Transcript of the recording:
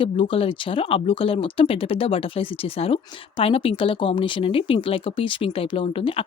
Blue colour ఇచ్చారు. ఆ blue colour మొత్తం పెద్ద పెద్ద బటర్ఫ్లైస్ ఇచ్చేసారు. పైన pink colour combination అండి. Pink like peach pink టైప్లో ఉంటుంది.